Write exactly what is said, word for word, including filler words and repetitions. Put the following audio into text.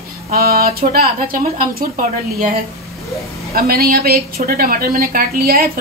छोटा आधा चम्मच अमचूर पाउडर लिया है। अब मैंने यहाँ पे एक छोटा टमाटर मैंने काट लिया है।